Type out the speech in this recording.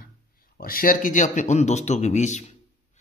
और शेयर कीजिए अपने उन दोस्तों के बीच।